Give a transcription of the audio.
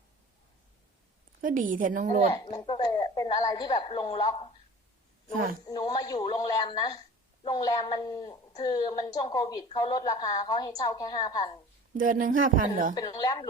ก็ดีแท้น้องโรด นั่นแหละมันก็เลยเป็นอะไรที่แบบลงล็อก หนู ค่ะ หนูมาอยู่โรงแรมนะ โรงแรมมันคือมันช่วงโควิดเขาลดราคาเขาให้เช่าแค่5,000 เดือนหนึ่ง5,000เหรอ เป็นโรงแรม